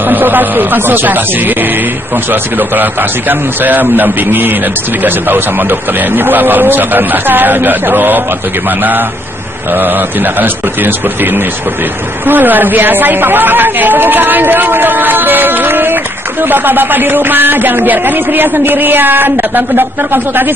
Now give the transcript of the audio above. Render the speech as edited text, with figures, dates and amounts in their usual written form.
Konsultasi. Konsultasi ke dokter laktasi kan saya mendampingi dan itu dikasih tahu sama dokternya, ini Pak kalau misalkan asinya agak drop atau gimana, tindakannya seperti ini, seperti ini, seperti itu. Wah, luar biasa ini bapak-bapak kayak Tepuk tangan dong untuk Mas Devi. Itu bapak-bapak di rumah, jangan biarkan istrinya sendirian, datang ke dokter konsultasi.